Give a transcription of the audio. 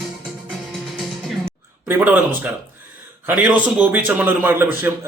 പ്രിയപ്പെട്ടവരെ നമസ്കാരം. ഹണി റോസും ബോബി ചെമ്മണ്ണൂരുമായിട്ടുള്ള വിഷയം.